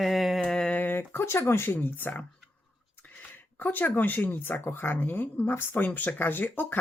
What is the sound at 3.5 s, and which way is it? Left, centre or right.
Speech, left.